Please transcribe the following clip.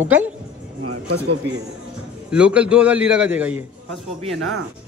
Local? हाँ, first copy है। Local 2000 lira का देगा ये। फर्स्ट कॉपी है ना।